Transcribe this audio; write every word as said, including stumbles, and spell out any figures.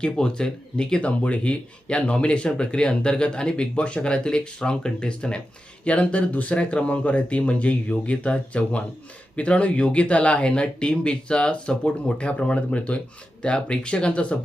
पोहोचेल. निकी तांबोळी ही या नॉमिनेशन प्रक्रियेअंतर्गत आणि बिग बॉसच्या घरातील एक स्ट्रॉंग कंटेस्टंट आहे. यानंतर दुसऱ्या क्रमांकावर आहे ती म्हणजे योगिता चव्हाण. मित्रांनो, योगिताला आहे ना टीम बीचा सपोर्ट मोठ्या प्रमाणात मिळतोय, त्या प्रेक्षकांचा सपोर्ट.